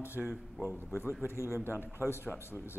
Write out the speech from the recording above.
to, well, with liquid helium down to close to absolute